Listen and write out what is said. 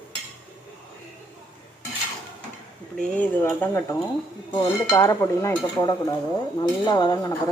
இப்படியே இது வதங்கட்டும். இப்போ வந்து காரப்பொடியெலாம் இப்போ போடக்கூடாது. நல்லா வதங்கின பிறகு.